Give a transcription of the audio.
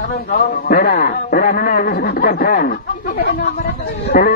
Ora, ora meno wis kobong.